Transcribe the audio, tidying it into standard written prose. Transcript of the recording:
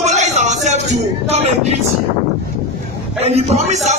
Mobilize ourselves to come and greet him. And he promised us.